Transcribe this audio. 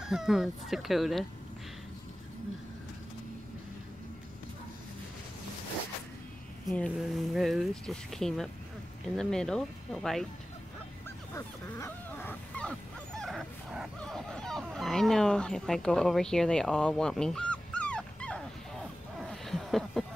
That's Dakota. And then Rose just came up in the middle, the white. I know if I go over here, they all want me.